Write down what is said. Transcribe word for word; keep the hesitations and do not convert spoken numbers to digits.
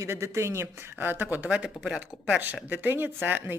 Дитині. Так от, давайте по порядку. Перше, дитині це не